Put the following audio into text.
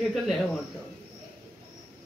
Ka le wan to.